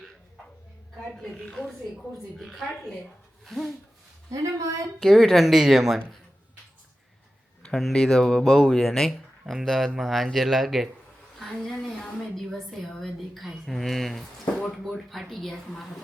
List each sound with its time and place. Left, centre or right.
1.1 s a woman's voice: centre
4.3 s a woman's voice: right
4.9 s a woman's voice: centre
7.8 s a woman's voice: centre